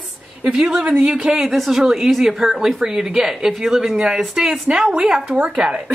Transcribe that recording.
If you live in the UK, this is really easy apparently for you to get. If you live in the United States, now we have to work at it.